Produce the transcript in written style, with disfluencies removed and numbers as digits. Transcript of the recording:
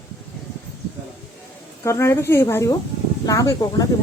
कर्नाळ्यापेक्षा हे भारी हो, लांब आहे कोकणात आहे.